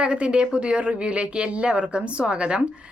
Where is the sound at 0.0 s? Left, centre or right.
Right.